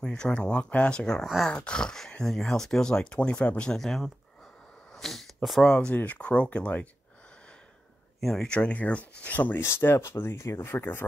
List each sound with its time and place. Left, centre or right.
0.0 s speech: centre
1.2 s speech: centre
1.5 s speech: centre
4.9 s a sound: centre
5.7 s speech: centre
8.2 s speech: centre
8.5 s speech: centre
9.6 s speech: left